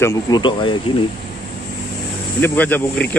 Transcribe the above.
Jambu kluthuk kayak gini. Ini bukan jambu kerikil.